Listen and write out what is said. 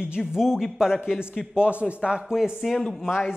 E divulgue para aqueles que possam estar conhecendo mais.